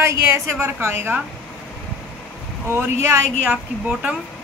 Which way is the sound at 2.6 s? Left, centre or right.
Right.